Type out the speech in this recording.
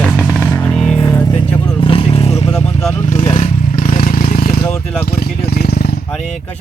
आणि त्यांच्याकडून प्रत्यक्ष स्वरूपात आपण जाणून घेऊयात की त्यांनी किती क्षेत्रावरती लागवड केली होती आणि कशा.